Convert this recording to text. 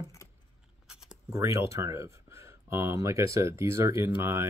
Great alternative. Like I said, these are in my